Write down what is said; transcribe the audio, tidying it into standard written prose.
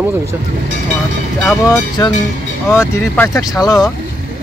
Abo chwng o tini paithak salo.